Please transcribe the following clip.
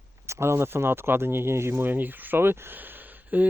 Ale one są na odkłady, nie zimują ich pszczoły.